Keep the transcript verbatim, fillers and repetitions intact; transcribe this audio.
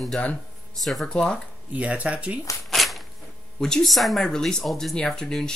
And done. Surfer Clock? Yeah, Tap G? Would you sign my release All Disney Afternoon?